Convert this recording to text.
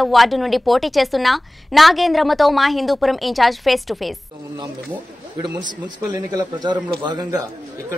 Ward నుండి పోటీ చేస్తున్న నాగేంద్రమ్మతో మా Hindupuram incharge face to face. ఉన్నాం మేము. వీడు మున్సిపల్ ఎన్నికల ప్రచారంలో భాగంగా ఇక్కడ.